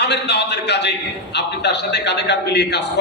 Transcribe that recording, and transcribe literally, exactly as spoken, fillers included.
দাওয়াতের কাজে আপনি তার সাথে কাঁধে কাঁধ মিলিয়ে কাজ।